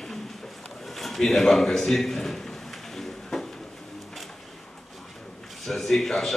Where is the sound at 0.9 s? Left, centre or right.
Centre.